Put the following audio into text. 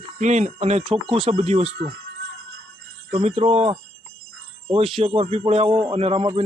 Clean અને ચોખ્ખું છે બધી વસ્તુ. તો મિત્રો, અવશ્ય એકવાર પીપળે આવો અને રામાપીર.